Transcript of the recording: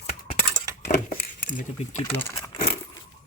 มันก็จะเป็นกิ๊บล็อก